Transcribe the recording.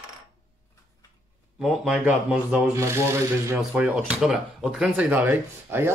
Oh my god, możesz założyć na głowę i będziesz miał swoje oczy. Dobra, odkręcaj dalej, a ja